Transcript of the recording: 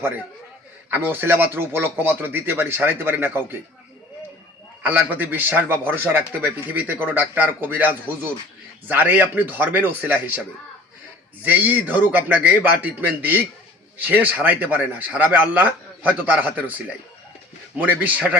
পারে। আমি ওসিলা মাত্র, উপলক্ষ মাত্র দিতে পারি, সারাইতে পারি না কাউকে। আল্লাহর প্রতি বিশ্বাস বা ভরসা রাখতে হবে। পৃথিবীতে কোনো ডাক্তার, কবিরাজ, হুজুর, যারেই আপনি ধরবেন ওসিলা হিসাবে, যেই ধরুক আপনাকে বা ট্রিটমেন্ট দিক, সে সারাইতে পারে না, সারাবে আল্লাহ, হয়তো তার হাতের ওসিলাই। মনে বিশ্বাস।